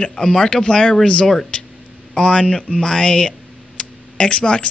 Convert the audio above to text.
A Markiplier Resort on my Xbox.